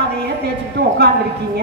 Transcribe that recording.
அதையே தேய்ச்சிக்கிட்டு உட்காந்துருக்கீங்க.